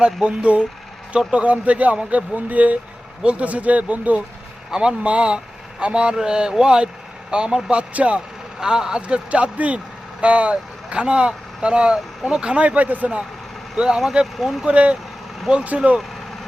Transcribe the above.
এক বন্ধু চট্টগ্রাম থেকে আমাকে ফোন দিয়ে বলতেছে যে, বন্ধু, আমার মা, আমার ওয়াইফ, আমার বাচ্চা আজকে 4 দিন খানা তারা কোনো খানাই পাইতেছে না। তো আমাকে ফোন করে বলছিল।